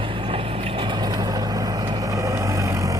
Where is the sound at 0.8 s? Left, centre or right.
Right.